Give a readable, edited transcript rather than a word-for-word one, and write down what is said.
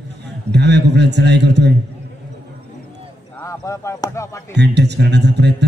डाव्या कोपऱ्यात चढाई करतोय. हँड टच करण्याचा प्रयत्न.